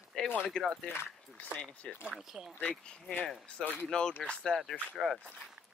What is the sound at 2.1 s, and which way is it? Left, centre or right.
Speech, centre.